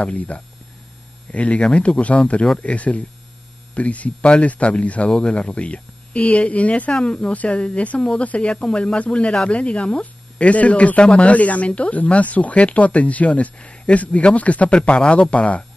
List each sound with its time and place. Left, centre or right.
0.0 s speech: left